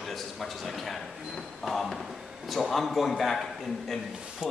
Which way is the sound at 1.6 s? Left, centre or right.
Centre.